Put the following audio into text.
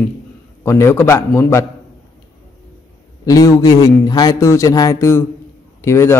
Còn nếu các bạn muốn bật lưu ghi hình 24/24 thì bây giờ.